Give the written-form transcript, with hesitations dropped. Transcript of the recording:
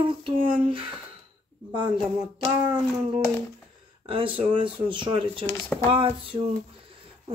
Milton, Banda Motanului, SOS, un șoarece în spațiu.